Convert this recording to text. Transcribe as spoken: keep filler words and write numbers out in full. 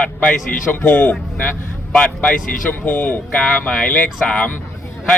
บัตรใบสีชมพูนะบัตรใบสีชมพู กาหมายเลขสามให้